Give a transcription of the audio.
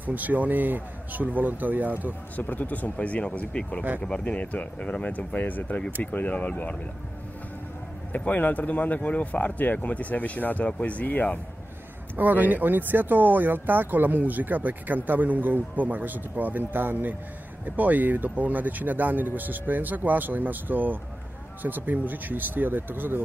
Funzioni sul volontariato. Soprattutto su un paesino così piccolo, perché Bardineto è veramente un paese tra i più piccoli della Valbormida. E poi un'altra domanda che volevo farti è come ti sei avvicinato alla poesia? Ma guarda, ho iniziato in realtà con la musica, perché cantavo in un gruppo, ma questo tipo a 20 anni. E poi dopo una decina d'anni di questa esperienza qua sono rimasto senza più musicisti, ho detto cosa devo